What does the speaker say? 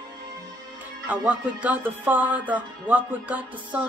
I walk with God the Father, walk with God the Son.